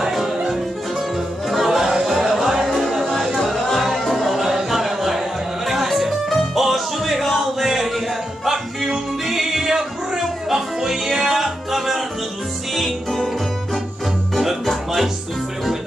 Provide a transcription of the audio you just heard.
Agora é que vai ser. Ó Júlia Galdéria, aqui um dia morreu, foi à taberna do Cinco, a que mais sofreu.